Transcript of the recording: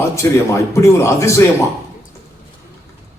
ஆச்சரியமா, இப்படி ஒரு அதிசயமா?